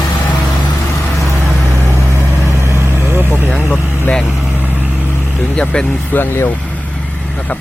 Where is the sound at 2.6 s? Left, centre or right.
Right.